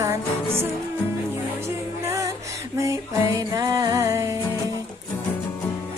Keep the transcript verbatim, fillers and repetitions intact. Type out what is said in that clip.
ฉันอยู่อย่างนั้นไม่ไปไหน